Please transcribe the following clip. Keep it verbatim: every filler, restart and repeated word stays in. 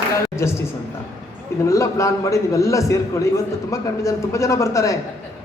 Justice ಅಂತ ಇದನ್ನೆಲ್ಲ plan ಮಾಡಿ ನೀವೆಲ್ಲ ಸೇರ್ಕೊಳ್ಳಿ. ಇವತ್ತು ತುಂಬ ಕಡಿಮೆ ಜನ, ತುಂಬ ಜನ ಬರ್ತಾರೆ.